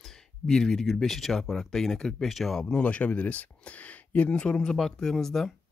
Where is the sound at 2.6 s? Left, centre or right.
Centre.